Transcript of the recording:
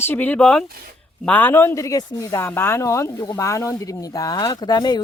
11번 10,000원 드리겠습니다. 10,000원. 요거 10,000원 드립니다. 그 다음에.